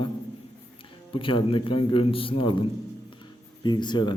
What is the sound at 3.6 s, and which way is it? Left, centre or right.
Speech, centre.